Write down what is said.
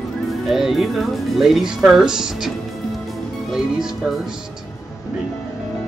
Hey, you know, ladies first. Ladies first. B.